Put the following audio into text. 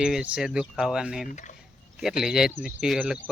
પીવે છે દુખાવાની, કેટલી જાતની પીવે લગભગ.